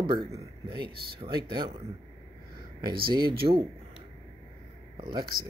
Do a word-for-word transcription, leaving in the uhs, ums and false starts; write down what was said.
Burton. Nice. I like that one. Isaiah Joe. Alexis.